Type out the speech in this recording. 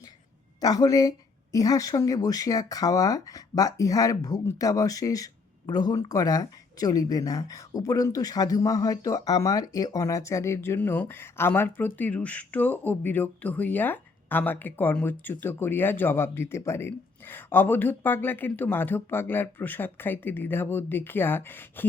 তাহলে ইহার সঙ্গে বসিয়া খাওয়া বা ইহার ভুক্তাবশেষ গ্রহণ করা চলিবে না। উপরন্তু সাধুমা হয়তো আমার এ অনাচারের জন্য আমার প্রতি রুষ্ট ও বিরক্ত হইয়া আমাকে কর্মচ্যুত করিয়া জবাব দিতে পারেন। অবধূত পাগলা কিন্তু মাধব পাগলার প্রসাদ খাইতে দ্বিধাবোধ দেখিয়া।